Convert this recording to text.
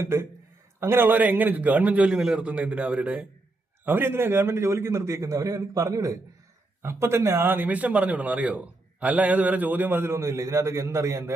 എന്നിട്ട് അങ്ങനെയുള്ളവരെ എങ്ങനെ ഗവൺമെന്റ് ജോലി നിലനിർത്തുന്നത് എന്തിനാ? അവരെന്തിനാ ഗവൺമെന്റ് ജോലിക്ക് നിർത്തിയേക്കുന്നത്? അവരെ അത് പറഞ്ഞൂടെ? അപ്പൊ തന്നെ ആ നിമിഷം പറഞ്ഞു വിടണം, അറിയോ? അല്ല, അതിനകത്ത് വേറെ ചോദ്യം പറച്ചിലൊന്നുമില്ല. ഇതിനകത്തൊക്കെ എന്തറിയാൻ?